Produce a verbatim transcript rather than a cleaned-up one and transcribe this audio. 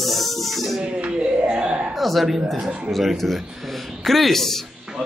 É um zero N T Z. Um zero N T Z. Cris!